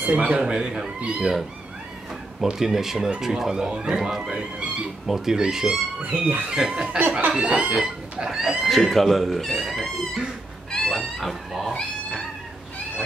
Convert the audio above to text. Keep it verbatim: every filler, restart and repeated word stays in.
Same colour. Very healthy. Yeah. Multinational, three color. All the while very healthy. Multiracial. Yeah. Three color. One ang moh.